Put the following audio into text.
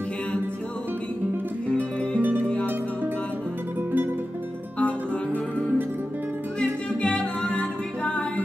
Can't tell me I've done my life. I've learned. Live together and we die.